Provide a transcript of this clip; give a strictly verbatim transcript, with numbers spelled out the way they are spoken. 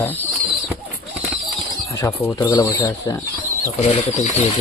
আর সব কবুতরগুলো বসে আছে, সব কবুতরগুলোকে একটু দিয়ে।